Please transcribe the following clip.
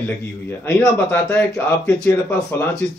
लगी हुई है। आईना बताता है कि आपके चेहरे पर फलां चीज।